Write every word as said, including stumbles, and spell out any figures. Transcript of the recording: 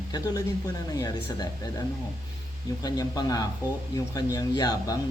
Katulad din po na nangyari sa DepEd, ano, yung kanyang pangako, yung kanyang yabang.